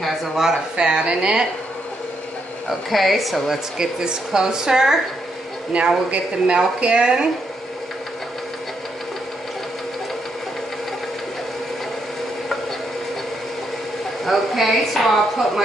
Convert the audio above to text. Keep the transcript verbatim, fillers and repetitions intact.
Has a lot of fat in it. Okay, so let's get this closer. Now we'll get the milk in. Okay, so I'll put my